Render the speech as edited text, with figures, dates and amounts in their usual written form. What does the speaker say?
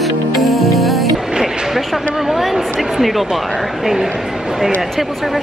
Okay, restaurant number one, Sticks Noodle Bar. A table service.